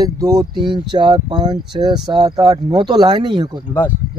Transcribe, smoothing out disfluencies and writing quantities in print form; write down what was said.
1 2 3 4 5 6 7 8 9 तो लाइन ही है कुल। बस।